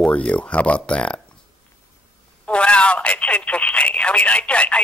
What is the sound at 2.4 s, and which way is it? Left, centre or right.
Speech, centre.